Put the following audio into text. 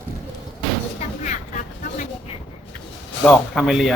ต่างหากครับข้าวมันไก่ ดอกคาเมเลีย